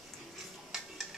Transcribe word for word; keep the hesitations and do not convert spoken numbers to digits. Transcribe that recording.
(no speech)